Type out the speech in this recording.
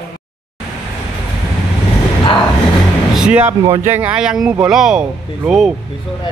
Siap gonceng ayangmu bolo. Lho.